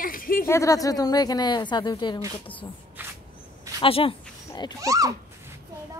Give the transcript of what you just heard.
এত রাত্রে তোমরা এখানে ছাদে উঠে এরকম করতেছো? আসো একটু করতে।